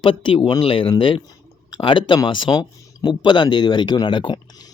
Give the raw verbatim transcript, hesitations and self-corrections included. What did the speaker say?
முப்பத்தி ஒன்றில் இருந்து அடுத்த மாதம் முப்பதாம் தேதி வரைக்கும் நடக்கும்.